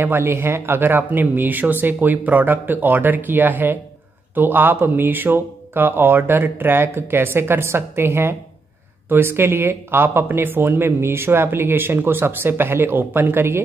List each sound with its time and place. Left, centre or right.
0.0 s speech: right